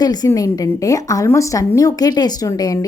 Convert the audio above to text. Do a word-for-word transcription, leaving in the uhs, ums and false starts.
తెలిసింది ఏంటంటే ఆల్మోస్ట్ అన్నీ ఒకే టేస్ట్ ఉంటాయండి.